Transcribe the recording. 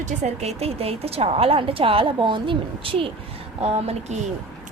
వచ్చేసరికి అయితే ఇదైతే చాలా అంటే చాలా బాగుంది. మంచి మనకి.